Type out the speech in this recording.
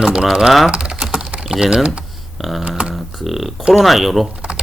문화가 이제는 그 코로나 이후로.